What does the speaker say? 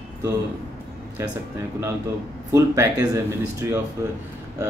तो कह सकते हैं कुणाल तो फुल पैकेज है मिनिस्ट्री ऑफ।